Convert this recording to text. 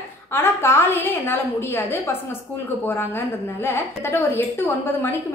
ஆனால் காலையில் என்னால் முடியாது, பசங்க ஸ்கூலுக்கு போகிறாங்கன்றதுனால கிட்டத்தட்ட ஒரு 8-9 மணிக்கு.